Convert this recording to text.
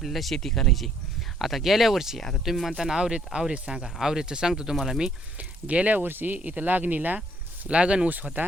आपल्याला शेती करायची. आता गेल्या वर्षी, आता तुम्ही म्हणता ना आवरेज, आवरेज सांगा, आवरेजचं सांगतो तुम्हाला मी. गेल्या वर्षी इथं लागणीला लागण ऊस होता.